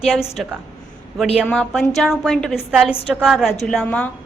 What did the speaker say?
27%, વડિયામાં 95.45%, રાજુલામાં.